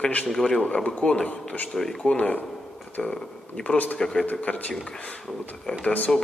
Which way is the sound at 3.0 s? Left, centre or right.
Centre.